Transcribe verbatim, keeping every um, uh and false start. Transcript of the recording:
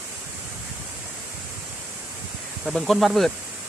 แต่เบิ่งคนวัดเวิร์ด